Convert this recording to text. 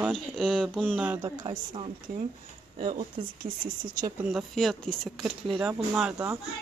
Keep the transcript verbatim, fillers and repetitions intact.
E, bunlar da kaç santim? E, otuz iki cc çapında, fiyatı ise kırk lira. Bunlar da.